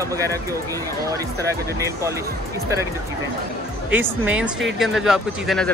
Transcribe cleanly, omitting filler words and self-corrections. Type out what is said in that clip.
वगैरह की होगी और इस तरह के जो नेल पॉलिश, इस तरह की जो चीज़ें हैं। इस मेन स्ट्रीट के अंदर जो आपको चीज़ें नज़र।